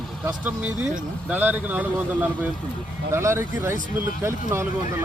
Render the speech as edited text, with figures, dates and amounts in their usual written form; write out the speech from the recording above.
కష్టం మీది, దళారికి 440 వెళ్తుంది. దళారికి రైస్ మిల్లు కలిపి 440.